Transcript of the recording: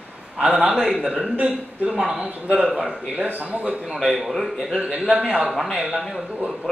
அதனால் இந்த ரெண்டு திருமணமும் சுந்தரர் வாழ்க்கையில் சமூகத்தினுடைய ஒரு எல்லாமே அவர் பண்ண எல்லாமே வந்து ஒரு.